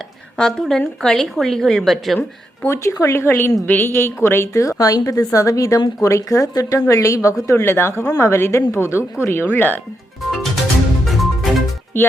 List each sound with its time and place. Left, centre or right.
0.3 s a woman's voice: centre
2.6 s a woman's voice: left
6.7 s a woman's voice: left
10.3 s music: centre